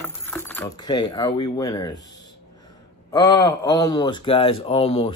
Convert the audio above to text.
Okay, are we winners? Oh, almost, guys, almost.